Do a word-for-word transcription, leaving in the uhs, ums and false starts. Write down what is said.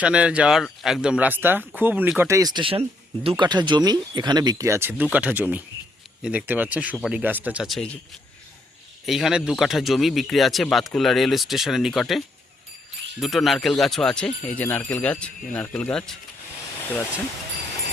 স্টেশনে যাওয়ার একদম রাস্তা, খুব নিকটেই স্টেশন। দু কাঠা জমি এখানে বিক্রি আছে, দু কাঠা জমি। যে দেখতে পাচ্ছেন সুপারি গাছটা আছে, এই যে এইখানে দু কাঠা জমি বিক্রি আছে বাদকুল্লা রেল স্টেশনের নিকটে। দুটো নারকেল গাছও আছে, এই যে নারকেল গাছ, এই নারকেল গাছ দেখতে পাচ্ছেন।